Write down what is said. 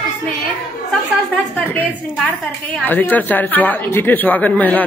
उसमें सब सज धज करके श्रृंगार करके अधिकतर सारे जितने सुहागन महिला।